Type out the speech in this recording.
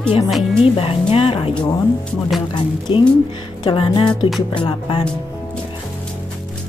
Piyama ini bahannya rayon, model kancing, celana 7/8 ya.